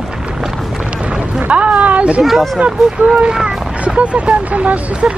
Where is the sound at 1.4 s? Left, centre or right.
Right.